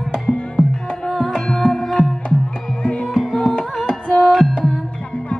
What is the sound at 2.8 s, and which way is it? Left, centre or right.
Music, left.